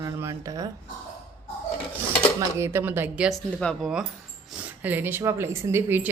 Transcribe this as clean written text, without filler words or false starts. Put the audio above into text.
అనమాట. మా గీతమ్మ దగ్గేస్తుంది పాపం. లెనిష్ పాప లెగ్సింది, ఫీడ్.